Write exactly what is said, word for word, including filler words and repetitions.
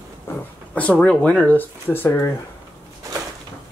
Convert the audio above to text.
It's a real winner, this, this area.